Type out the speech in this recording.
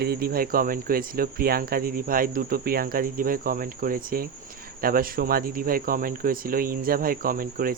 দিদিভাই কমেন্ট করেছিল, প্রিয়াঙ্কা দিদিভাই, দুটো প্রিয়াঙ্কা দিদিভাই কমেন্ট করেছে। তারপর সোমা দিদিভাই কমেন্ট করেছিল, ইনজা ভাই কমেন্ট করেছে।